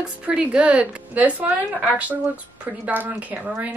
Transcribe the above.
Looks pretty good. This one actually looks pretty bad on camera right